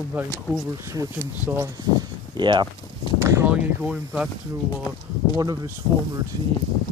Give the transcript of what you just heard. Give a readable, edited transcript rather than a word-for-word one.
Vancouver switching sides. Yeah. Gagne going back to one of his former teams.